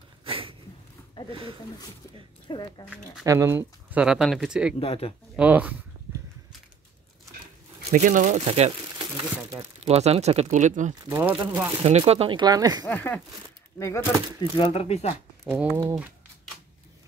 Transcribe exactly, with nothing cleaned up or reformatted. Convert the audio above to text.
Ada tulisan P C X belakangnya. Enten seratan P C X? Enggak ada. Oh. Niki napa jaket? Niki jaket. Luasannya jaket kulit, Mas. Mboten, Pak. Niku teng iklannya. Niku ter dijual terpisah. Oh.